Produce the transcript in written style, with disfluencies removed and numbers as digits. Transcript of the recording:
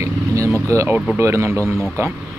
ഇനി നമുക്ക് ഔട്ട്പുട്ട് വരുന്നുണ്ടോ എന്ന് നോക്കാം.